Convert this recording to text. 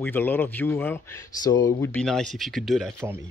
With a lot of viewers, so it would be nice if you could do that for me.